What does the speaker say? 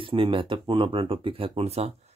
इसमें महत्वपूर्ण अपना टॉपिक है कौन सा?